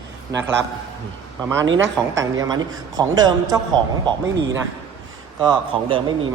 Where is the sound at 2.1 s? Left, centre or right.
Centre.